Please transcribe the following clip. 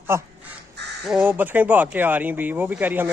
हाँ, वो बतखें भाग के आ रही भी, वो भी कह रही हमें।